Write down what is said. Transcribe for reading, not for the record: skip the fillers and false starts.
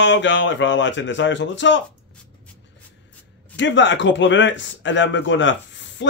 garlic for highlighting this house on the top. Give that a couple of minutes, and then we're going to flip.